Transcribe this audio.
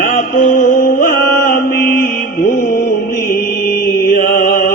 যাব আমি ভুলিয়া।